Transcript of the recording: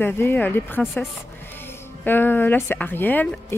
Vous avez les princesses. Là, c'est Ariel.